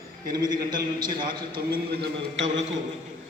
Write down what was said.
8 గంటల నుంచి రాత్రి 9 గంటల వరకు.